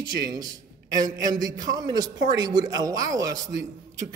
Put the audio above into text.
Teachings, and the Communist Party would allow us to